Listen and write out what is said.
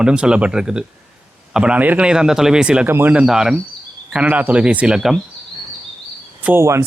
சொல்லப்பட்டிருக்குது. அப்போ நான் ஏற்கனவே தந்த தொலைபேசி இலக்கம் மீண்டும் தாரன். கனடா தொலைபேசி இலக்கம் 416.